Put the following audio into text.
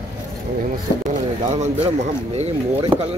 මම එහෙම සුබ මේ දාලා මං බැලුවා මහා මේකේ මෝරෙක් අල්ලන.